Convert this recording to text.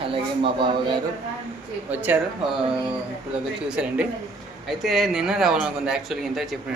అలాగే మా బావగారు వచ్చారు. ఇప్పుడు దగ్గర చూసారండి. అయితే నిన్న రావాలనుకుంది యాక్చువల్గా, ఇంత చెప్పిన.